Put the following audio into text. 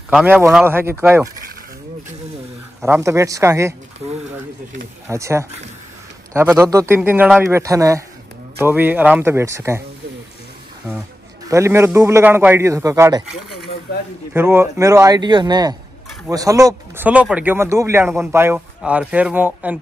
कामयाब होने वाला है कि कहो आराम तो बैठ सका है। अच्छा, तो यहाँ पे दो दो तीन तीन जना भी बैठे ने तो भी आराम तो बैठ सकें। हाँ, पहले मेरे दूब लगाने को आइडिया था काड़े, फिर वो मेरो आइडिया ने वो स्लो स्लो पड़ गयो, मैं दूब लियाण कौन पायो। और फिर वो।